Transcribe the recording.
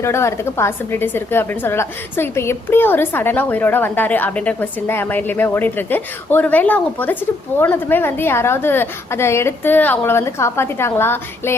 உயிரோட வரதுக்கு பாசிபிலிட்டிஸ் இருக்கு அப்படின்னு சொல்லலாம். ஸோ இப்போ எப்படி ஒரு சடனாக உயிரோட வந்தாரு அப்படின்ற கொஸ்டின் தான் என் மைண்ட்லேயுமே ஓடிட்டு இருக்கு. ஒருவேளை அவங்க புதைச்சிட்டு போனதுமே வந்து யாராவது அதை எடுத்து அவங்கள வந்து காப்பாத்திட்டாங்களா, இல்லை.